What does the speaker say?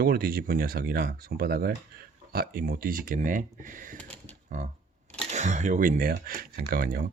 요거로 뒤집은 녀석이랑 손바닥을, 아, 이 못 뒤집겠네. 요거 있네요. 잠깐만요.